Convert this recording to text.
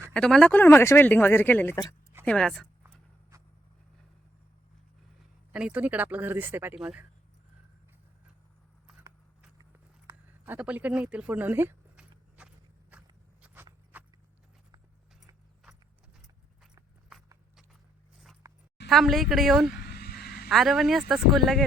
आणि तुम्हाला दाखवलं ना मगाशी वेल्डिंग वगैरे केलेली, तर हे बघा असं. आणि इथून इकडं आपलं घर दिसतंय पाठीमाग. आता पलीकडे येतील पूर्ण हे. थांबले इकडे येऊन. आरवणी असता स्कूलला गेले.